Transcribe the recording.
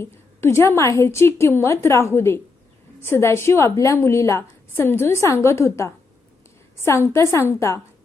तुझ्या माहेरची किंमत राहू दे. सदाशिव आपल्या मुलीला समजून सांगत होता. सांगता सांगता.